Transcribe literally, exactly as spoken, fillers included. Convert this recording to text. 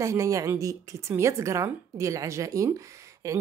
هنايا عندي ثلاثمية غرام ديال العجائن.